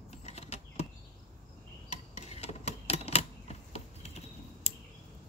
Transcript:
(no speech)